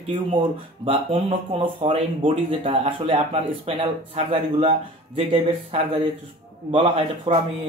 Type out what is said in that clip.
Tumour বা অন্য কোনো ফরেন বডি, যেটা আসলে আপনার স্পাইনাল সার্জারিগুলা যে টাইপের সার্জারি বলা হয়, এটা ফোরামি।